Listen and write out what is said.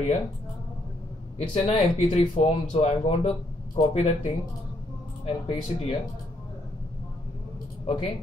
Here it's in a MP3 form, so I'm going to copy that thing and paste it here. Okay.